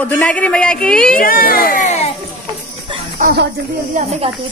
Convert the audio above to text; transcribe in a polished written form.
दुनागिरी मैया की जल्दी जल्दी आते।